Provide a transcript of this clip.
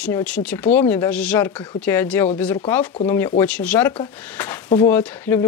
Очень-очень тепло, мне даже жарко, хоть я одела безрукавку, но мне очень жарко. Вот, люблю.